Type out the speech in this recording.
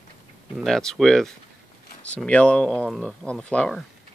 And that's with some yellow on the flower.